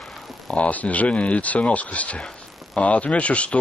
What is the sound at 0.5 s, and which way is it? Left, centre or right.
Speech, left.